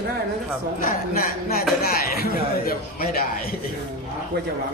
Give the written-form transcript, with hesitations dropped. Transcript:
ได้นะ น่าจะได้แต่ไม่ได้ ว่าจะหวัง